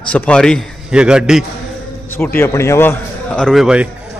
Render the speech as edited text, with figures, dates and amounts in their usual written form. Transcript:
Safari, ये गाड़ी, scooty अपनी है वाह। अरवे भाई।